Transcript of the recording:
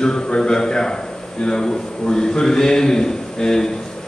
Jerk it right back out, you know, or you put it in and